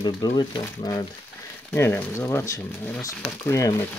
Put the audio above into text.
By były, to nawet nie wiem, zobaczymy, rozpakujemy.